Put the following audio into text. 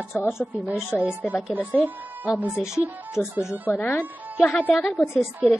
تئاتر و فیلم‌های شایسته و کلاس‌های آموزشی جستجو کنن یا حداقل با تست.